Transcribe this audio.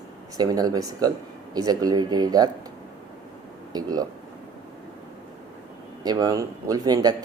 Seminal vesicle, ejaculatory duct এগুলো। এবং Wolffian duct.